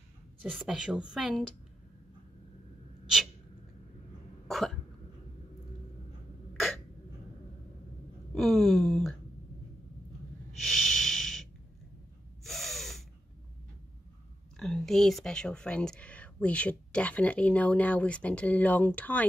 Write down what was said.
It's a special friend. Ch, Qu, K, Ng, Sh, Th. And these special friends we should definitely know now. We've spent a long time.